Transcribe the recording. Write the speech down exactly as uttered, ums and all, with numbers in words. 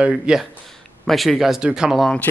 Yeah, make sure you guys do come along. Check